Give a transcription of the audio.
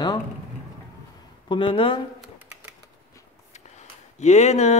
보면은 얘는.